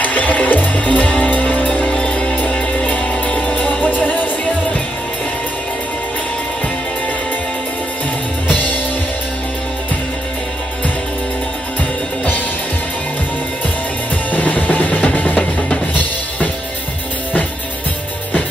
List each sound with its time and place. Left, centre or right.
0.0 s music: left
1.9 s music: left
8.5 s music: left
14.3 s music: left